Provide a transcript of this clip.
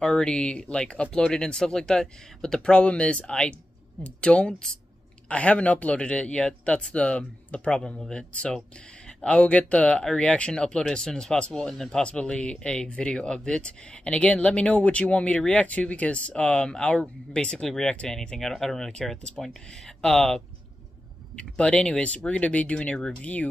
Already like uploaded and stuff like that. But the problem is I haven't uploaded it yet. That's the problem of it. So I will get the reaction uploaded as soon as possible, and then possibly a video of it. And again, let me know what you want me to react to, because I'll basically react to anything. I don't really care at this point. But anyways, we're going to be doing a review.